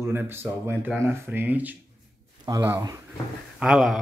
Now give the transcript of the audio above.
Né, pessoal? Vou entrar na frente. Olha lá, ó. Olha lá,